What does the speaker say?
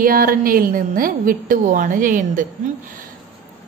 tRNAയിൽ നിന്ന് വിട്ടുപോവാണ് ചെയ്യുന്നത്.